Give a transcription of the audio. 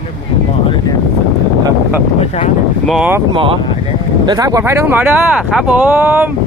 หมอเลยเนี่ย เมื่อเช้า หมอคุณหมอ เดินทางปลอดภัยนะคุณหมอเด้อครับผม